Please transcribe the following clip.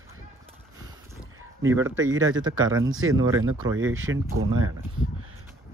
ഇനി ഇവിടുത്തെ ഈ രാജ്യത്തെ കറൻസി എന്ന് പറയുന്നത് ക്രൊയേഷ്യൻ കുണയാണ്.